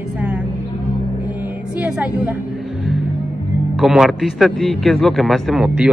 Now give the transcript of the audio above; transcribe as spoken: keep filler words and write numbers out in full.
Esa, eh, sí, esa ayuda. Como artista, ¿a ti qué es lo que más te motiva?